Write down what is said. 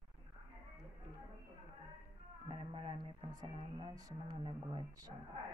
Maraming marami pong salamat sa mga nag-watch.